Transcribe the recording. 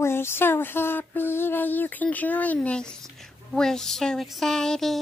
We're so happy that you can join us. We're so excited.